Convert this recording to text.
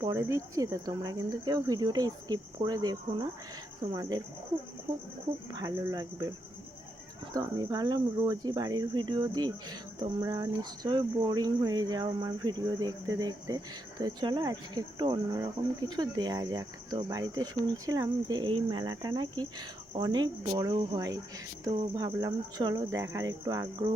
পরে দিচ্ছি, তো তোমরা কিন্তু কেউ ভিডিওটা স্কিপ করে দেখো না, তোমাদের খুব খুব খুব ভালো লাগবে। তো আমি ভাবলাম রোজই বাড়ির ভিডিও দিই, তোমরা নিশ্চয়ই বোরিং হয়ে যাও আমার ভিডিও দেখতে দেখতে। তো চলো আজকে একটু অন্যরকম কিছু দেয়া যাক। তো বাড়িতে শুনছিলাম যে এই মেলাটা নাকি অনেক বড় হয়, তো ভাবলাম চলো দেখার একটু আগ্রহ।